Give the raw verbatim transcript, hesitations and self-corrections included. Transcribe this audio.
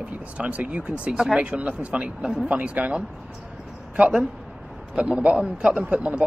Of you this time, so you can see. So you Okay. make sure nothing's funny, nothing mm-hmm. funny's going on. Cut them, put them on the bottom, cut them, put them on the bottom.